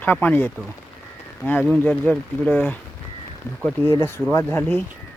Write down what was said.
पाणी येतो. आणि अजून जर जर तिकडं धुकट यायला सुरुवात झाली.